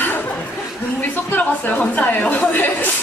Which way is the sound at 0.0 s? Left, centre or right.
Left.